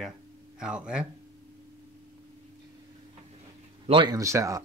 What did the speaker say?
Out there. Lighting setup.